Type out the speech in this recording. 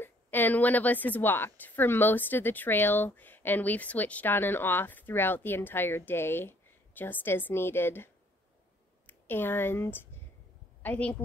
and one of us has walked for most of the trail, and we've switched on and off throughout the entire day, just as needed. And I think